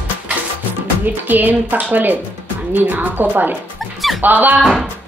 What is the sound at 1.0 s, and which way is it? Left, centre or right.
Speech, right.